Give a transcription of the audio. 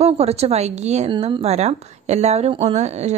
കുറച്ച് വൈകി എന്നും വരാം. എല്ലാവരും ഒന്ന്